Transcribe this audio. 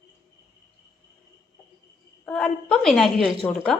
അല്പം വിനാഗിരി ഒഴിച്ചു കൊടുക്കാം.